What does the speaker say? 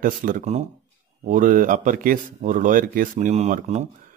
லெட்டர்ஸில் இருக்கணும். ஒரு upper case ஒரு லோயர் கேஸ் மினிமமாக இருக்கணும்.